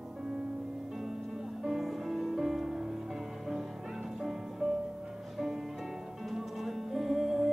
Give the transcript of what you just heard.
(no speech)